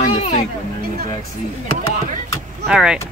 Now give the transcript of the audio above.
To think when they're in the back seat. All right.